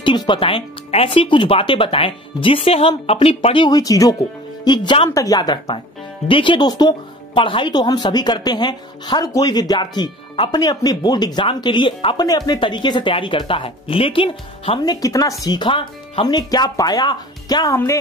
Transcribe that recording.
Tips बताएं, ऐसी कुछ बातें बताएं जिससे हम अपनी पढ़ी हुई चीजों को एग्जाम तक याद रख पाएं। देखिए दोस्तों, पढ़ाई तो हम सभी करते हैं, हर कोई विद्यार्थी अपने अपने बोर्ड एग्जाम के लिए अपने अपने तरीके से तैयारी करता है, लेकिन हमने कितना सीखा, हमने क्या पाया, क्या हमने।